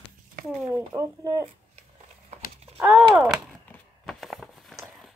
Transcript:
And we open it. Oh!